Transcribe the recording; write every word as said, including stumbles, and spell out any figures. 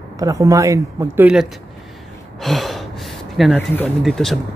Para kumain, mag-toilet. Tingnan natin kung ano dito sa